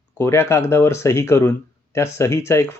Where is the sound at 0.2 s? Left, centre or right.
Centre.